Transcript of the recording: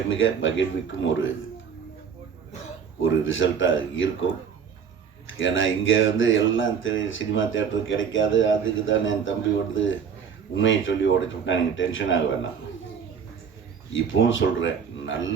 மிக மகிழ்விக்கும் ஒரு ரிசல்ட்டாக இருக்கும். ஏன்னா இங்கே வந்து எல்லாம் சினிமா தேட்டர் கிடைக்காது. அதுக்கு தான் என் தம்பி வந்து உண்மையை சொல்லி உடச்சு விட்டா நீங்கள் டென்ஷன் ஆக வேணாம். இப்போவும் சொல்கிறேன், நல்ல.